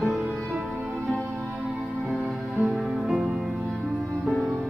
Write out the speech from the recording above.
(no speech)